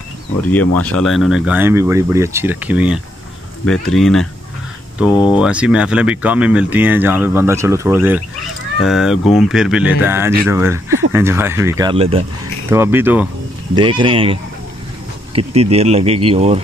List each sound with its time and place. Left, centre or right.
0.8 s speech: centre
5.3 s speech: centre